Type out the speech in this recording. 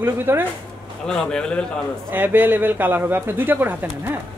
এগুলোর ভিতরে কালার হবে, অ্যাভেলেবেল কালার আছে, অ্যাভেলেবেল কালার হবে। আপনি দুইটা করে হাতে নেন, হ্যাঁ।